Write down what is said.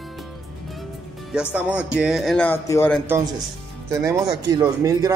Ya estamos aquí en la batidora. Entonces tenemos aquí los 1000 gramos.